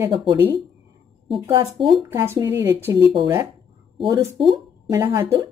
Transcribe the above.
பொடி, 3/4 spoon Kashmiri red chilli powder, 1 spoon மிளகாத்தூள்.